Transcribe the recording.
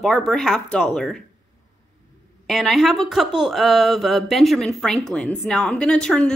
Barber half dollar. And I have a couple of Benjamin Franklins. Now I'm going to turn